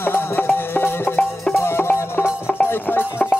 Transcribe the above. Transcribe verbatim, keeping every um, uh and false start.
रे।